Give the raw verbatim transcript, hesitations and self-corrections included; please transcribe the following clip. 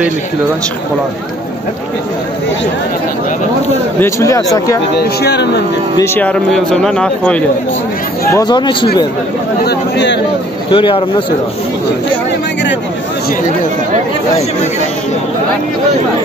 Ellik kilodan chiqib qoladi. Necha pul deyapsiz aka? besh yarim besh yarim million so'mdan narx qo'yilyapti. Bozor necha pul berdi? to'rt yarimdan so'radi.